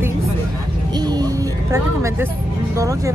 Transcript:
Y prácticamente no los llevé.